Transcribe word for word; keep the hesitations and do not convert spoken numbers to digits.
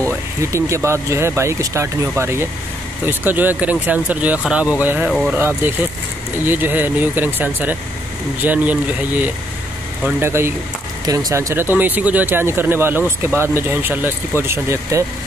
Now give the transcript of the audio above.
Heating के बाद जो है बाइक स्टार्ट नहीं हो पा रही है। तो इसका जो है क्रैंक सेंसर जो है ख़राब हो गया है। और आप देखें ये जो है new crank sensor है, जेन्युइन जो है ये होंडा का ही क्रैंक सेंसर है। तो मैं इसी को जो है चेंज करने वाला हूँ। उसके बाद में जो है इंशाल्लाह इसकी पोजीशन देखते हैं।